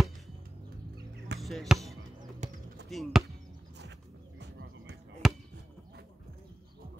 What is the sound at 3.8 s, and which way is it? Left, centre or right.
Music, right.